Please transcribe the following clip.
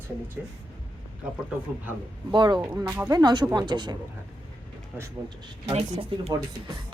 নিচে কাপড়টাও খুব ভালো। বড় ওড়না হবে, 950-এ। হ্যাঁ, 950। 36 থেকে 46।